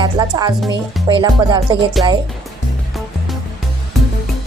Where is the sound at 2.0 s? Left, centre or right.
Centre.